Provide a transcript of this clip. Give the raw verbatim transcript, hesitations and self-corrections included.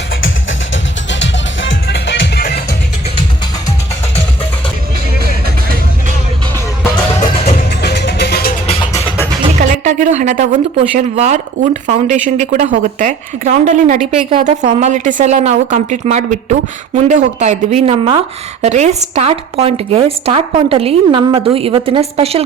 ಇಲ್ಲಿ ಕಲೆಕ್ಟ್ ಆಗಿರೋ ಹಣದ ಒಂದು portion war wound ಫೌಂಡೇಶನ್ಗೆ ಕೂಡ ಹೋಗುತ್ತೆ. ಗ್ರೌಂಡ್ ಅಲ್ಲಿ ನಡಿಬೇಕಾದ ಫಾರ್ಮಾಲಿಟೀಸ್ ಎಲ್ಲ ನಾವು ಕಂಪ್ಲೀಟ್ ಮಾಡಿಬಿಟ್ಟು ಮುಂದೆ ಹೋಗ್ತಾ ಇದ್ವಿ ನಮ್ಮ ರೇಸ್ ಸ್ಟಾರ್ಟ್ ಪಾಯಿಂಟ್ಗೆ. ಸ್ಟಾರ್ಟ್ ಪಾಯಿಂಟ್ ಅಲ್ಲಿ ನಮ್ಮದು ಇವತ್ತಿನ ಸ್ಪೆಷಲ್.